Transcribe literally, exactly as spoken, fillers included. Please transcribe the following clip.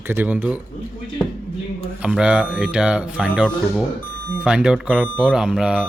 শিক্ষার্থী বন্ধু, আমরা এটা ফাইন্ড আউট করব। ফাইন্ড আউট করার পর আমরা।